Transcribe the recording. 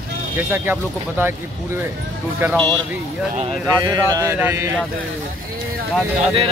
जैसा कि आप लोग को पता है कि पूरे टूर कर रहा हूँ और अभी राधे राधे राधे राधे राधे।